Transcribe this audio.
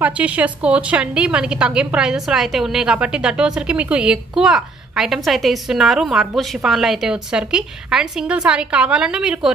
Purchase చేసుకోవచ్చు అండి. మనకి తగ్గింపు ప్రైజెస్లో అయితే ఉన్నాయి కాబట్టి దట్ వచ్చరికి మీకు ఎక్కువ ఐటమ్స్ అయితే ఇస్తున్నారు మార్బుల్ షిఫాన్లో అయితే వచ్చేసరికి. And single sorry కావాలన్నా మీరు.